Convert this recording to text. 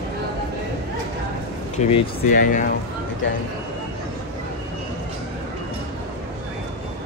QVHCA now again.